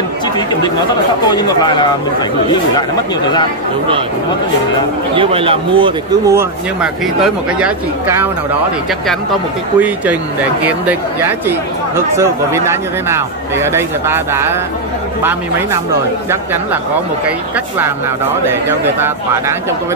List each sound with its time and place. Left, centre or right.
1.3 s speech: centre
5.1 s speech: centre
9.8 s speech: centre
18.7 s speech: centre